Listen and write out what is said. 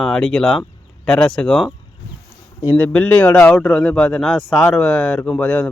அடிக்கலாம் டெரஸுக்கும். இந்த பில்டிங்கோட அவுட்ரு வந்து பார்த்தீங்கன்னா சார் இருக்கும்போதே வந்து.